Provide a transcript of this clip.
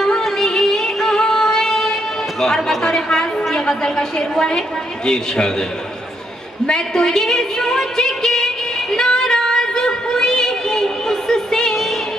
आए। और बतौर खास ये गजल का शेर हुआ है। जी इरशाद है। मैं तो ये सोच के नाराज हुई हूँ उससे।